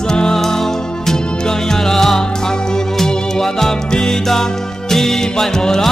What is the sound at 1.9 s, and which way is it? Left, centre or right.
Music, centre.